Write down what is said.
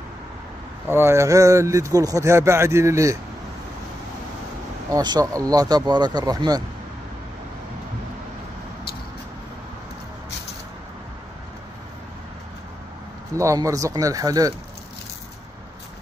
راهي غير اللي تقول خدها بعدي لليه. ما شاء الله تبارك الرحمن. اللهم ارزقنا الحلال.